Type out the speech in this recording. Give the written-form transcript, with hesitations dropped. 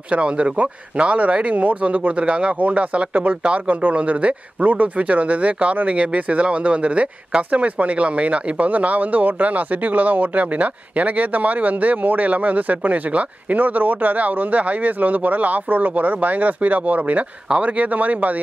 ஆப்ஷனாக வந்து இருக்கும். 4 ரைடிங் மோட்ஸ் வந்து கொடுத்துருக்காங்க. Honda selectable dark control வந்துருது, ப்ளூடூத் ஃபீச்சர் வந்துருது, கார்னரிங் ஏபிஎஸ் இதெல்லாம் வந்து வந்துருது. கஸ்டமைஸ் பண்ணிக்கலாம். மெயினாக இப்போ வந்து நான் வந்து ஓட்டுறேன், நான் சிட்டிக்குள்ளே தான் ஓட்டுறேன் அப்படின்னா எனக்கு ஏற்ற மாதிரி வந்து மோடு எல்லாமே வந்து செட் பண்ணி வச்சுக்கலாம். இன்னொருத்தர் ஓட்டுறாரு, அவர் வந்து ஹைவேஸில் வந்து போகிறாரு, ஆஃப் ரோடில் போகிறாரு, பயங்கர ஸ்பீடாக போகிறார் அப்படின்னா அவருக்கு ஏற்ற மாதிரி பார்த்தீங்கன்னா.